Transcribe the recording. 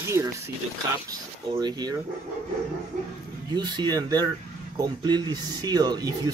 Here, see the caps over here? You see them, they're completely sealed. If you